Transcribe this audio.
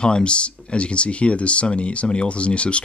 As you can see here, there's so many authors in your subscription.